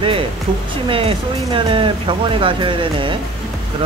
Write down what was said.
독침에 쏘이면은 병원에 가셔야 되는 그런.